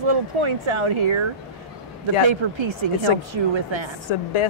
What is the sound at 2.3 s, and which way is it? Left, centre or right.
A woman's voice, right.